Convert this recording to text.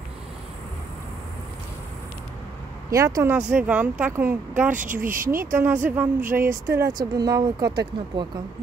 Ja to nazywam, taką garść wiśni, to nazywam, że jest tyle, co by mały kotek napłakał.